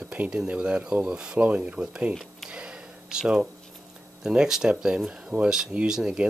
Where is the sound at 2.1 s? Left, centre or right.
Centre.